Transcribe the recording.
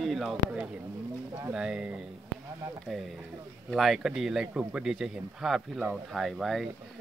ที่เราเคยเห็น ใน ไลน์ก็ดีไลน์กลุ่มก็ดีจะเห็นภาพที่เราถ่ายไว้